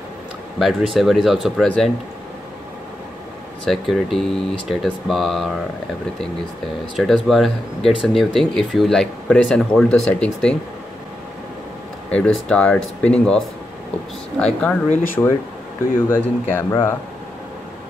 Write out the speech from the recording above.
Battery saver is also present. Security, status bar, everything is there. Status bar gets a new thing. If you like press and hold the settings thing, it will start spinning off. Oops, I can't really show it to you guys in camera.